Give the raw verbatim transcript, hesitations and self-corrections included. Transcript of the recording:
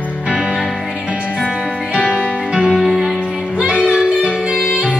I'm not ready to just give in. I know that I can't live in this.